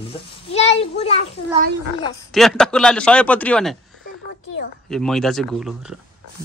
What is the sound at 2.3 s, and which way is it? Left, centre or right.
Speech, centre.